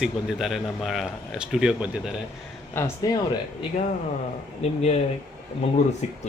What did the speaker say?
ಬಂದಿದ್ದಾರೆ, ನಮ್ಮ ಸ್ಟುಡಿಯೋಗೆ ಬಂದಿದ್ದಾರೆ. ಸ್ನೇಹ ಅವರೇ, ಈಗ ನಿಮಗೆ ಮಂಗಳೂರು ಸಿಕ್ತು.